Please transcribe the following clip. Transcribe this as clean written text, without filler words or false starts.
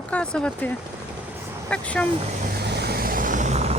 Показувати. Так що.